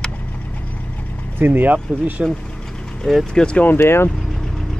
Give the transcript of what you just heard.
It's in the up position. It's just gone down.